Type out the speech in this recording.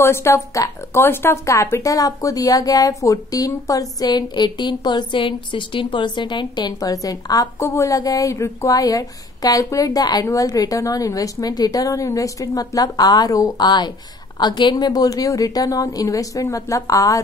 Cost of capital आपको दिया गया है 14%, 18%, 16% एंड 10%। आपको बोला गया है required calculate the annual return on investment. Return on investment मतलब ROI। Again मैं बोल रही हूँ, return on investment मतलब